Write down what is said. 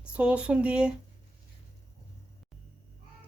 Soğusun diye.